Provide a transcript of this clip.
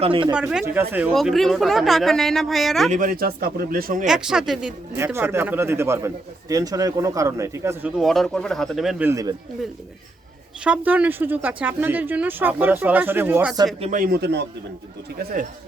করতে পারবেন। ঠিক আছে, অগ্রিম কোনো টাকা নেয় না ভাইয়ারা। ডেলিভারি চার্জ কাপড়ের বিলের সঙ্গে একসাথে দিতে পারবেন। একসাথে আপনারা দিতে পারবেন, টেনশনের কোনো কারণ নাই, ঠিক আছে? শুধু অর্ডার করবেন, হাতে নেবেন, বিল দিবেন। বিল দিবেন। সব ধরনের সুযোগ আছে আপনাদের জন্য, সকল প্রকার আপনারা সরাসরি সুযোগ আছে। হোয়াটসঅ্যাপ কিংবা ইমোতে নক দিবেন কিন্তু, ঠিক আছে?